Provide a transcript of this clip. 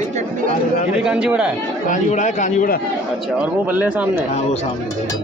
ये भी कांजीवड़ा है? कांजीवड़ा है, कांजीवड़ा। अच्छा, और वो बल्ले सामने? हाँ, वो सामने।